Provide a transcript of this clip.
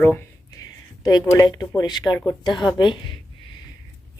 তো এগুলো একটু পরিষ্কার করতে হবে।